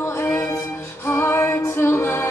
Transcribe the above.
It's hard to.